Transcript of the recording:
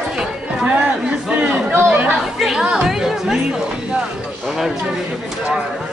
Yeah, listen. No.